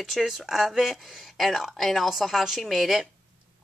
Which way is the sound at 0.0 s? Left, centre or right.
Centre.